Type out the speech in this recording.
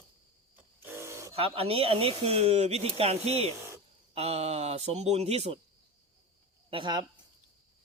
ครับอันนี้คือวิธีการที่ สมบูรณ์ที่สุด นะครับ